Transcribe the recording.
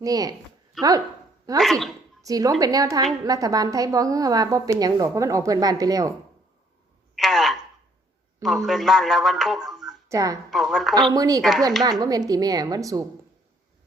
เนี่ยเฮาสิลงเป็นแนวทางรัฐบาลไทยบ่ คือว่าบ่เป็นหยังดอก เพราะมันออกเพื่อนบ้านไปแล้ว ค่ะ ออกเพื่อนบ้านแล้ววันพุธ จ้ะ ออกวันพุธ เอา มื้อนี้ก็เพื่อนบ้านบ่แม่นติแม่ วันศุกร์